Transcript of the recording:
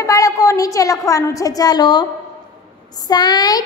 બાળકો, નીચે લખવાનું છે. ચાલો, 60.